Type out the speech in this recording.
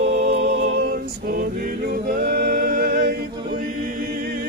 Господи, людей Твоїх.